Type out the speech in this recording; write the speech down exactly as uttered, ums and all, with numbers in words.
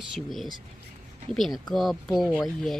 You is. You're being a good boy, yes.